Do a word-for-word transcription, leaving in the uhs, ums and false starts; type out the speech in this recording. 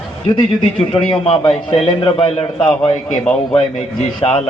જુદી જુદી ચૂંટણીઓમાં ભાઈ શૈલેન્દ્રભાઈ લડતા હોય કે બાબુભાઈ મેઘજી શાહ.